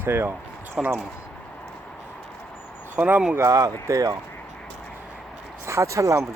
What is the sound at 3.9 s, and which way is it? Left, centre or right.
Speech, right.